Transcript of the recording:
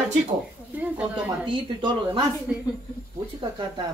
Chico, con tomatito y todo lo demás. Puchica, Cata.